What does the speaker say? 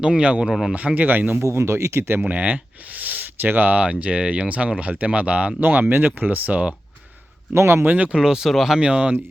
농약으로는 한계가 있는 부분도 있기 때문에 제가 이제 영상을 할 때마다 농암 면역 플러스로 하면